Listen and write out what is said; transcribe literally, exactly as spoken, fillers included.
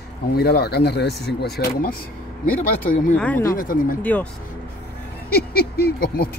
Vamos a mirar la carne al revés si se encuentra algo más. Mira para esto, Dios mío, cómo Ay, no. tiene este animal. Dios. Cómo